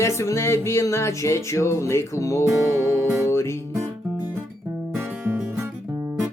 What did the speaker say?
В небі, наче човник в морі.